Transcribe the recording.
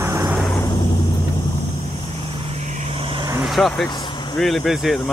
And the traffic's really busy at the